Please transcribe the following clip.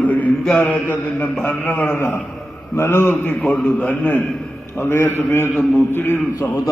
India രാജ്യത്തിന്റെ ഭരണഘടന നിലനിർത്തിക്കൊണ്ട് തന്നെ അതേസമയത്ത് മുസ്ലിം സമുദായ.